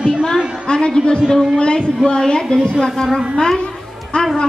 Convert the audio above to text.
Bima, Ana juga sudah memulai sebuah ayat dari surat Ar-Rahman.